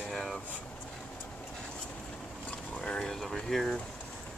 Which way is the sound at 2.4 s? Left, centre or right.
Left.